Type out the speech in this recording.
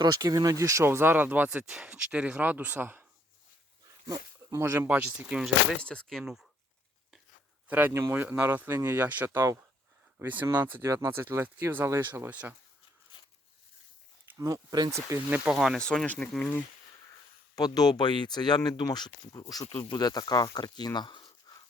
Трошки він одійшов, зараз 24 градуса. Ну, можемо бачити, скільки він вже листя скинув. В середньому на рослині, я считав, 18-19 листків залишилося. Ну, в принципі, непоганий соняшник, мені подобається. Я не думав, що тут буде така картина.